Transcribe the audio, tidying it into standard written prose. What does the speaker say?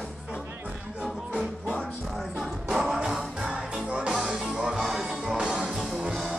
But the couldn't quite nice. Nice, so nice, so nice, so nice, so nice.